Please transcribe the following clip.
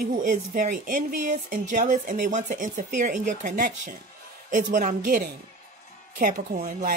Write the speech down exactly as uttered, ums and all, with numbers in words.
Who is very envious and jealous, and they want to interfere in your connection, is what I'm getting, Capricorn. Like,